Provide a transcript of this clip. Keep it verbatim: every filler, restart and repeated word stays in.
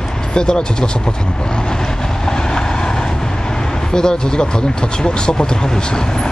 Federal judge가 support하는 거야. Federal judge가 doesn't touch고 support를 하고 있어요.